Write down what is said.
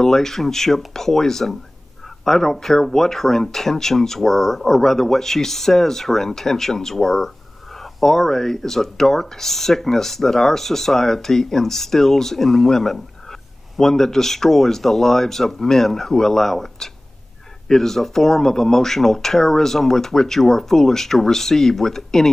Relationship poison. I don't care what her intentions were, or rather what she says her intentions were. RA is a dark sickness that our society instills in women, one that destroys the lives of men who allow it. It is a form of emotional terrorism with which you are foolish to receive with any